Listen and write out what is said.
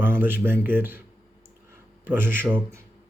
বাংলাদেশ ব্যাংকের প্রশাসক।